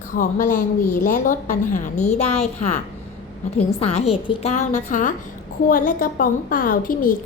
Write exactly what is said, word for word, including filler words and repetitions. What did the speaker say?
ของแมลงหวี่และลดปัญหานี้ได้ค่ะ มาถึงสาเหตุที่ เก้า นะคะ ขวดและกระป๋องเปล่าที่มี